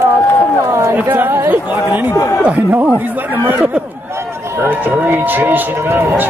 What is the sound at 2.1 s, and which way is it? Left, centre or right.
Speech, left.